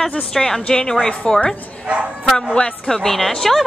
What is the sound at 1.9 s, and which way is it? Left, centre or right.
Speech, right.